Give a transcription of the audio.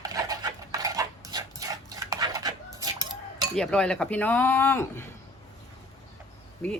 เรียบร้อยแล้วค่ะพี่น้อง มี